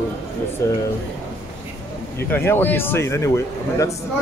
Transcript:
You can hear what he's saying anyway. I mean, that's.